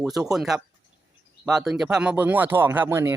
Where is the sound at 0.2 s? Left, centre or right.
Centre.